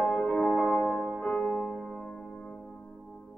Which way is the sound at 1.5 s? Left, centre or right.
Centre.